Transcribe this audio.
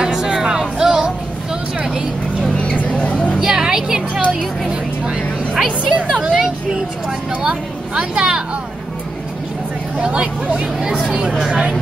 Oh, those are 8. Yeah, I can tell you can. I seen the big huge one, Noah, on that. They're like pointlessly trying.